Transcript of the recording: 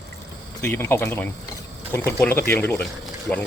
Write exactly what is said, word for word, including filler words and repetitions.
ตีมันเข้ากันสักหน่อย คนๆๆแล้วก็เทลงไปโรดเลยหยอดลง